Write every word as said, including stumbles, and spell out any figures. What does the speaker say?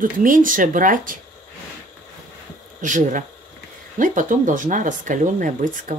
Меньше брать жира. Ну и потом должна раскаленная быть сковорода.